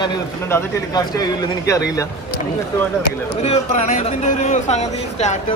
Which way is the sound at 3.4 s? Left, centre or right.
Left.